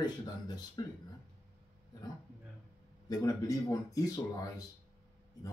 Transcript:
Than the spirit, man. You know? Yeah. They're gonna believe on Esau lies. You know.